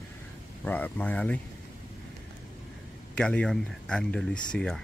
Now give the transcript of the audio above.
Right up my alley. Galeon Andalucia.